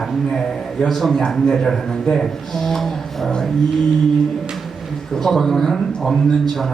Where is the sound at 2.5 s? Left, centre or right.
Centre.